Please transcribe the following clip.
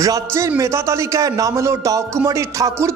রাজ্যের মেধা তালিকায় নাম এলো ডাউকিমারি ঠাকুর।